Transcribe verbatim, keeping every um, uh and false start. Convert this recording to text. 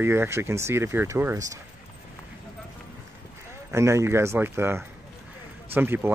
You actually can see it if you're a tourist. I know you guys like the, some people